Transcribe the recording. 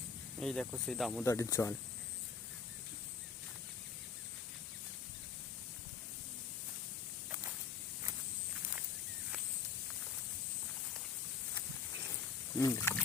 এই দেখো সেই দামোদরের জল।